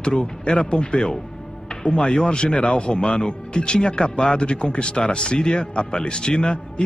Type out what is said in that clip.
Outro era Pompeu, o maior general romano que tinha acabado de conquistar a Síria, a Palestina e